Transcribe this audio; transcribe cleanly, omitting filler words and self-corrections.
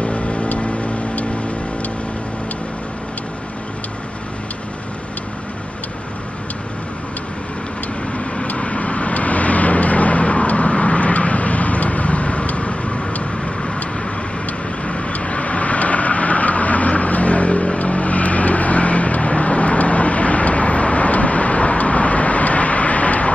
(no speech)